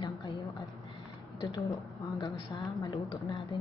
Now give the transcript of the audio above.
Lang kayo at ituturo ko hanggang sa maluto natin.